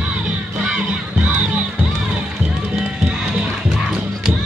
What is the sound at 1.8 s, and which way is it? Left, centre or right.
Music, centre.